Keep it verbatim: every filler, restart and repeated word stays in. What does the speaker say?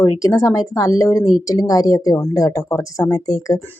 ഒഴിക്കുന്ന സമയത്ത് നല്ലൊരു നീറ്റലും കാര്യമൊക്കെ ഉണ്ട് കേട്ടോ കുറച്ച് സമയത്തേക്ക്.